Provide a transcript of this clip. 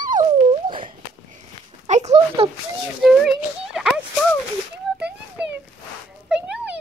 I closed the freezer and I saw he wasn't in there. I knew he